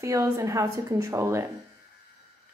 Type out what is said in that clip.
Feels and how to control it.